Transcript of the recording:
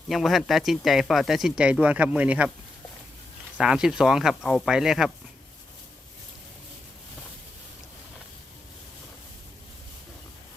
ยังบ่ทันตัดสินใจฟ้าตัดสินใจด่วนครับมือนี้ครับ32ครับเอาไปเลยครับ